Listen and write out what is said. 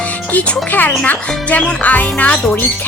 কিছু খেলনা যেমন আয়না, দড়ির।